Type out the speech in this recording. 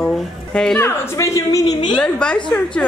Hey, leuk. Nou, het is een beetje een mini-me. Leuk bijshirtje.